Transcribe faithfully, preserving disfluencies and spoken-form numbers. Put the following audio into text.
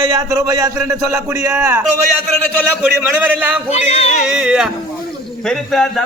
யாத்திரை யாத்திரை என்று சொல்லக்கூடிய யாத்திரை என்று சொல்லக்கூடிய மனிதர் எல்லாம் கூடி பெருத்த.